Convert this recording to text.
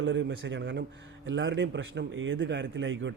ഉള്ളൊരു മെസ്സേജാണ്. കാരണം എല്ലാവരുടെയും പ്രശ്നം ഏത് കാര്യത്തിലായിക്കോട്ടെ.